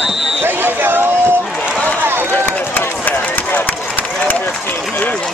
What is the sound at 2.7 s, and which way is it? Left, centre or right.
Run, left.